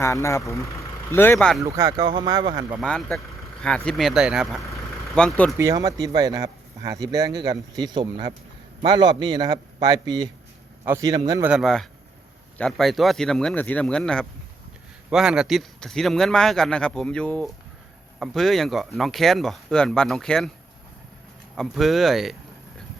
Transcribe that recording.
หารนะครับผมเลยบ้านลูกค้าเก่าเข้ามาว่าหันประมาณจัก50 เมตรได้นะครับ วังต้นปีเขามาติดไว้นะครับ50แรงคือกันสีส้มนะครับ มารอบนี้นะครับ ปลายปีเอาสีน้ำเงินมาท่านว่า จัดไปตัวสีน้ำเงินกับสีน้ำเงินนะครับ ว่าหันกับติดสีน้ำเงินมาคือกันนะครับ ผมอยู่ อำเภอหยังก็หนองแคนบ่เอื้อนบ้านหนองแคน อำเภอไอ้